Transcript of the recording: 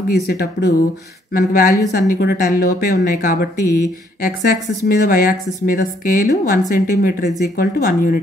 గీసేటప్పుడు మనకు వాల్యూస్ అన్నీ కూడా 10 లోపే ఉన్నాయి కాబట్టి ఎక్స్ యాక్సిస్ మీద why axis మీద scale 1 centimetre is equal to 1 unit.